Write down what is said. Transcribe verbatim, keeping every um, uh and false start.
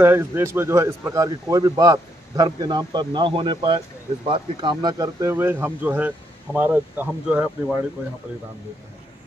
है इस देश में जो है इस प्रकार की कोई भी बात धर्म के नाम पर ना होने पाए, इस बात की कामना करते हुए हम जो है हमारा हम जो है अपनी वाणी को यहाँ पर विराम देते हैं।